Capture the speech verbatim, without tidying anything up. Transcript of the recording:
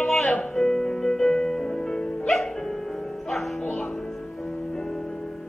Пошла.